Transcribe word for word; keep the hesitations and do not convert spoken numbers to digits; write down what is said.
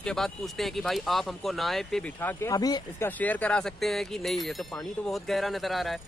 के बाद पूछते हैं कि भाई आप हमको नाव पे बिठा के अभी इसका शेयर करा सकते हैं कि नहीं। ये तो पानी तो बहुत गहरा नजर आ रहा है।